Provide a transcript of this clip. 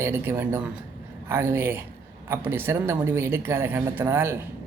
எடுக்க வேண்டும். ஆகவே அப்படி சிறந்த முடிவை எடுக்காத காரணத்தினால்.